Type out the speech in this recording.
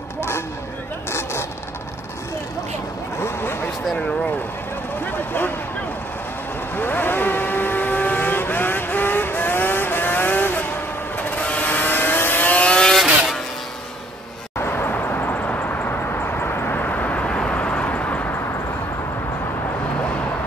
Why you standing in the road?